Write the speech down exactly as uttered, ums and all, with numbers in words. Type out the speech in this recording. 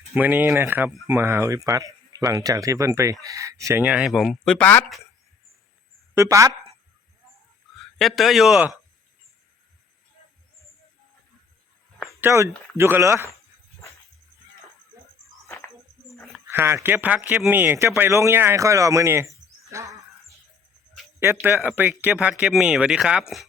มื้อนี้นะครับมาหาวิปัสหลังจากที่เพิ่นไปเสียหญ้าให้ผมวิปัส วิปัส เอ็ดเตอร์อยู่ เจ้าอยู่กันเหรอ หาเก็บผักเก็บหมี่เจ้าไปลงหญ้าให้ค่อยรอมื้อนี้ เอ็ดเตอร์ไปเก็บผักเก็บหมี่สวัสดีครับ